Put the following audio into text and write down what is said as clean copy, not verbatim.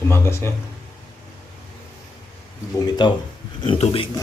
Tumagas nga. Bumitaw ang tubig.